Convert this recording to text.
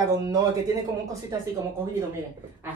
No, es que tiene como un cosito así como cogido, miren.